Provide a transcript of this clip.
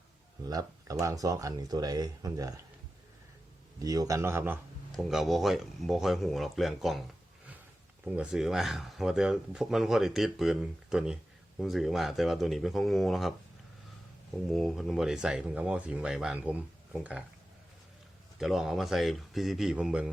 ระหว่างสองอันนี้ตัวใดมันจะดีกว่ากันเนาะครับเนาะผมก็บ่ค่อยฮู้หรอกเรื่องกล้อง ผมก็ซื้อมา ว่าแต่มันพอได้ติดปืนตัวนี้ ผมซื้อมาแต่ว่าตัวนี้เป็นของหมู่เนาะครับ ของหมู่เพิ่นบ่ได้ใส่เพิ่นก็มาถิ่มไว้บ้านผม ผมก็จะลองเอามาใส่ PCP ผมเบิ่ง